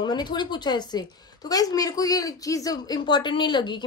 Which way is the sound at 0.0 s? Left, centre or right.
Centre.